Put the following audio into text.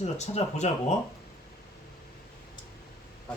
찾아보자고.